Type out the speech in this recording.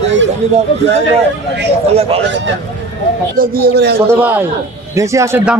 ছোট ভাই, দেশি হাঁসের দাম।